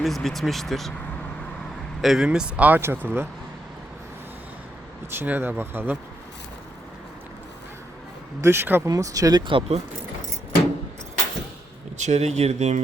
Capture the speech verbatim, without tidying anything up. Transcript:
Bitmiştir. Evimiz A çatılı. İçine de bakalım. Dış kapımız çelik kapı. İçeri girdiğimiz